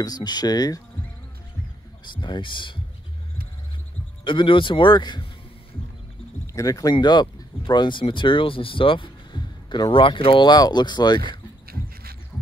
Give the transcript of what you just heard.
Give it some shade. It's nice. I've been doing some work. Getting it cleaned up. Brought in some materials and stuff. Gonna rock it all out, looks like.